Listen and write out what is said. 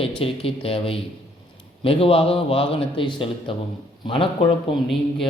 எச்சரிக்கை தேவை. மெதுவாக வாகனத்தை செலுத்தவும். மனக்குழப்பம் நீங்க.